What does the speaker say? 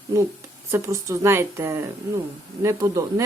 Ну, це просто, знаєте, ну, не